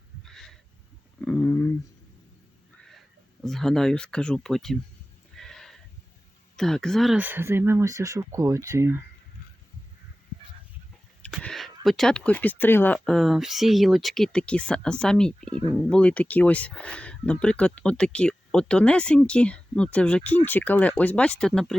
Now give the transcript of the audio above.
Згадаю, скажу потім. Так, зараз займемося шовковицею. Спочатку підстригла всі гілочки такі самі були такі ось, наприклад, от такі от тонесенькі, ну це вже кінчик, але ось бачите, от, наприклад,